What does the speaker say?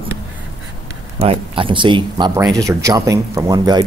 Right, I can see my branches are jumping from one value.